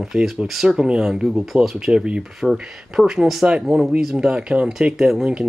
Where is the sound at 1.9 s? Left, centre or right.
Centre.